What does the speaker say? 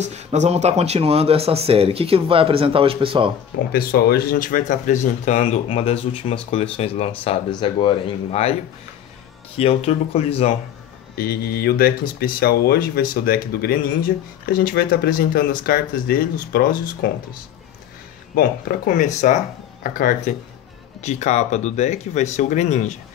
Nós vamos estar continuando essa série. O que que vai apresentar hoje, pessoal? Bom, pessoal, hoje a gente vai estar apresentando uma das últimas coleções lançadas agora em maio, que é o Turbo Colisão. E o deck em especial hoje vai ser o deck do Greninja, e a gente vai estar apresentando as cartas dele, os prós e os contras. Bom, para começar, a carta de capa do deck vai ser o Greninja.